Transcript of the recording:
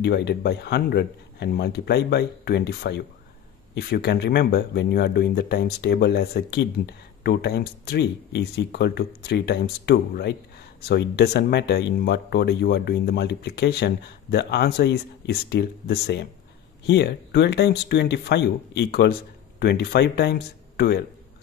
Divided by 100 and multiply by 25. If you can remember, when you are doing the times table as a kid, 2 times 3 is equal to 3 times 2, right? So it doesn't matter in what order you are doing the multiplication, the answer is still the same. Here 12 times 25 equals 25 times 12.